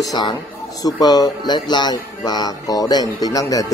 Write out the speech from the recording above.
Sáng Super LED Light và có đèn tính năng đèn.